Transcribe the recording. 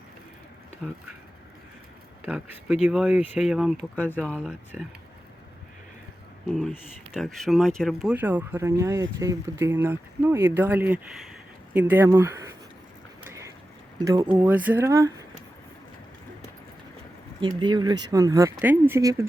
Так, сподіваюся, я вам показала це. Ось, так що Матір Божа охороняє цей будинок. Ну і далі йдемо до озера. І дивлюсь, вон гортензії.